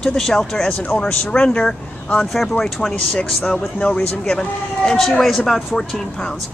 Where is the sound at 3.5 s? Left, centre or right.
Left.